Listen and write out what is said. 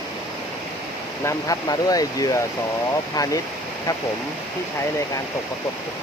นำทัพมาด้วยเหยื่อสอพาณิชย์ครับผมที่ใช้ในการตกปรากฏทุก